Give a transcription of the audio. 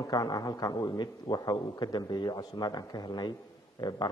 Aan halkan u imid waxa uu ka dambeeyey casuumaad aan ka helnay.